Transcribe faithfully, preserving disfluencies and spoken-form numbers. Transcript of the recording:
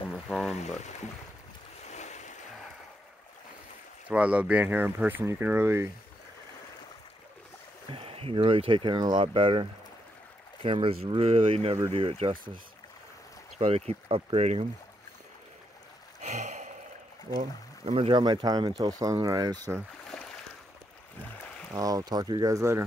On my phone, but that's why I love being here in person. You can really, you can really take it in a lot better. Cameras really never do it justice. That's why they keep upgrading them. Well, I'm gonna enjoy my time until sunrise, so I'll talk to you guys later.